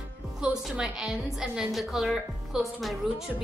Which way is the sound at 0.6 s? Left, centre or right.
Centre.